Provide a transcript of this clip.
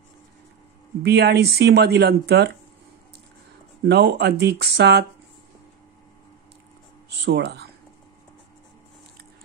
बी आणि सी मधील अंतर 9 अधिक 7 16.